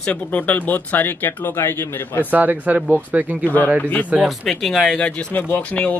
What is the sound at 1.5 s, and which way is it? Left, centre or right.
Speech, left.